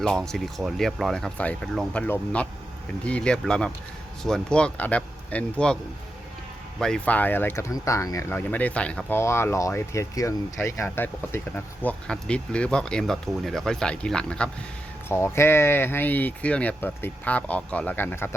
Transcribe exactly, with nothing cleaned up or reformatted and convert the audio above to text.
รองซิลิโคนเรียบร้อยแล้วครับ ใส่พัดลมพัดลมน็อตเป็นที่เรียบร้อยครับส่วนพวกอะแดปเอ็นพวก Wi-Fi อะไรกันทั้งต่างเนี่ยเรายังไม่ได้ใส่นะครับ เพราะว่ารอให้ test เครื่องใช้งานได้ปกติกันนะ พวกฮาร์ดดิสก์หรือพวก เอ็ม ดอท ทู เนี่ยเดี๋ยวค่อยใส่ทีหลังนะครับ ขอแค่ให้เครื่องเนี่ยเปิดติดภาพออกก่อนแล้วกันนะครับ